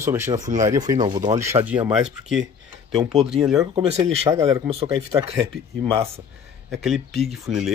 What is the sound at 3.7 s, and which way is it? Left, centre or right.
Speech, centre.